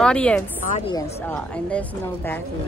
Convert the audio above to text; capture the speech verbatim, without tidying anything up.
Audience. Audience, uh, and there's no bathroom.